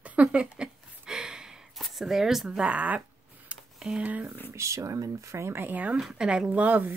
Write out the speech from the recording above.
So there's that. And let me be sure I'm in frame. I am. And I love